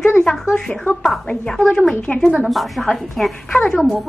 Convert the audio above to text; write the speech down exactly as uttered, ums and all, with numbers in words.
真的像喝水喝饱了一样。敷个这么一片，真的能保湿好几天。它的这个膜。